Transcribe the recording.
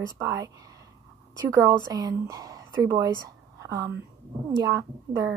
By two girls and three boys. Yeah, they're